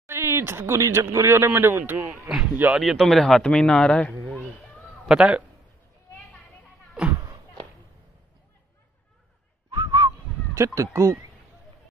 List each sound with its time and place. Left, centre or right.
0.0 s a man's voice: right
2.2 s speech: centre
2.5 s speech: right
3.1 s a man's voice: centre
5.0 s speech: centre
9.7 s whistling: right
10.5 s speech: right